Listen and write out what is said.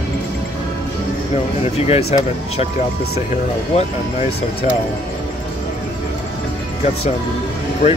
No, and if you guys haven't checked out the Sahara, what a nice hotel. Got some great